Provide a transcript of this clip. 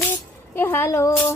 એ હાલો.